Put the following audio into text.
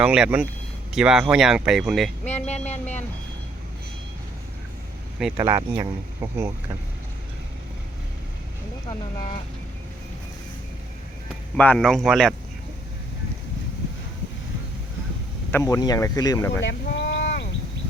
หนองแรดมันที่ว่าเฮาย่างไปพุ่นเด้ แม่นแม่นแม่นแม่น นี่ตลาดอีหยังนี่บ่ฮู้คือกัน อันเดียวกันนั่นล่ะ บ้านหนองหัวแรดตำบลอีหยังล่ะคือลืมแล้วบัด แหลมทอง